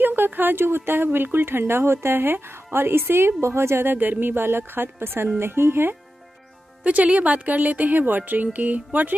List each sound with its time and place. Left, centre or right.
0.0 s speech: right
6.8 s speech: right